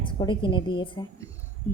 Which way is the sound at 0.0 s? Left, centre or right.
Centre.